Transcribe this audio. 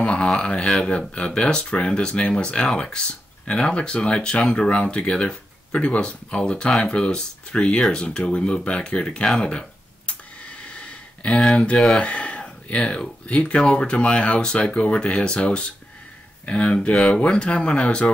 Omaha, I had a best friend. His name was Alex. And Alex and I chummed around together pretty well all the time for those 3 years until we moved back here to Canada. And yeah, he'd come over to my house, I'd go over to his house. And one time when I was